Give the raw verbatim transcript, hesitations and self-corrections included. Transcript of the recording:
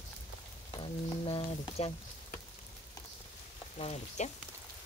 まるちゃん。まるちゃん。